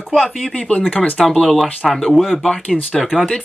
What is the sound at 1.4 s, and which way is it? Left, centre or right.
Speech, centre.